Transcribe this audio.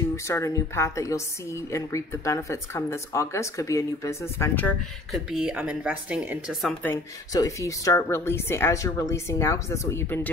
start a new path that you'll see and reap the benefits come this August. Could be a new business venture, could be investing into something. So if you start releasing, as you're releasing now, because that's what you've been doing.